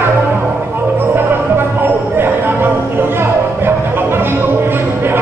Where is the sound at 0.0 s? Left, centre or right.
Right.